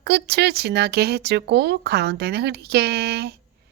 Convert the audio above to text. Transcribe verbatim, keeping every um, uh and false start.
끝을 진하게 해주고 가운데는 흐리게.